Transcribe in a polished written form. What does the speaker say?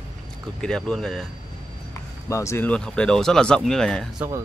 Cực kỳ đẹp luôn cả nhà. Bao zin luôn, hộc để đồ rất là rộng như cả nhà, rất là